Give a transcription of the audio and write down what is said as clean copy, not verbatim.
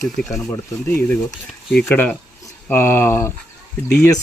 పరిస్థితి కనబడుతుంది. ఇదిగో ఇక్కడ డిఎస్.